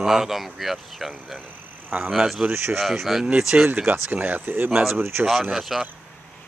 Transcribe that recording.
Ağdam Qiyas kəndindənəm. Ha, məcburi köçkün kimi. Neçə ildir qaçqın həyatı, məcburi köçkün həyatı? Hardasa.